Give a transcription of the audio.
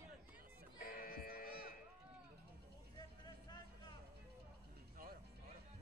Ja då.